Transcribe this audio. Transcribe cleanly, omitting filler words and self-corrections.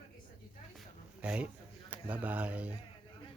Okay, bye bye.